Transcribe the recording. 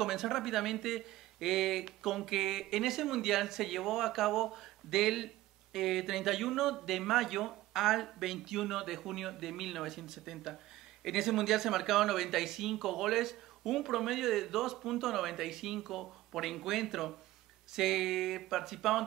Comenzar rápidamente con que en ese mundial se llevó a cabo del 31 de mayo al 21 de junio de 1970. En ese mundial se marcaron 95 goles, un promedio de 2.95 por encuentro. Se participaron.